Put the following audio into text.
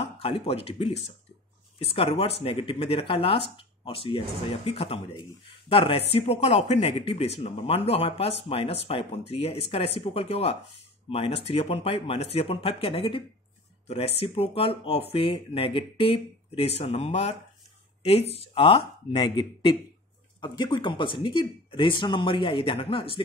खाली पॉजिटिव भी लिख सकते हो। इसका रिवर्स नेगेटिव में दे रखा है लास्ट, और ये एक्सरसाइज आपकी खत्म हो जाएगी। The reciprocal of a negative rational number, मान लो हमारे पास -5/3 है, इसका रेसिप्रोकल क्या होगा? -3/5, -3/5 क्या नेगेटिव, तो reciprocal of a negative rational number is a negative. अब ये कोई कंपलसरी नहीं कि रेशनल नंबर ही है, ये ध्यान रखना, इसलिए।